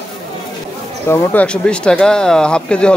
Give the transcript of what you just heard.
Tomato 120 টাকা half KG.